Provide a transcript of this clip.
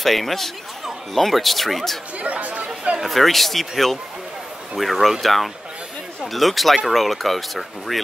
Famous Lombard Street. A very steep hill with a road down. It looks like a roller coaster, really.